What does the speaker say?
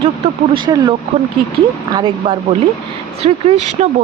যুক্ত পুরুষের লক্ষণ কি কি আরেকবার বলি। শ্রীকৃষ্ণ।